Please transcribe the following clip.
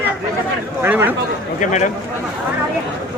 Ready madam. Okay madam.